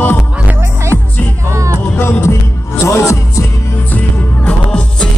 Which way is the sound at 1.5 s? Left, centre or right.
Right.